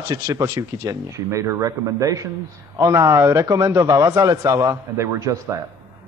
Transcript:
Czy trzy posiłki dziennie. She made her recommendations, Ona rekomendowała, zalecała and they were just that.